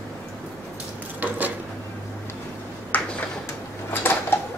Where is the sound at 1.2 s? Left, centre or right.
Right.